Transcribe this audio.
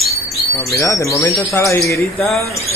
Pues mirad, de momento está la jilguerita.